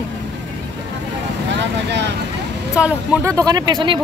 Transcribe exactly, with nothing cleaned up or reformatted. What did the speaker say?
চলো মন্টুর দোকানের পেছনেই।